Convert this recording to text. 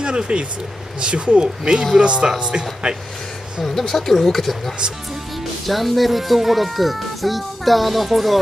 ナルフェイズ、主砲メイブラスターですね。はい。うん、でもさっきより動けてるな。チャンネル登録、Twitter のフォロー。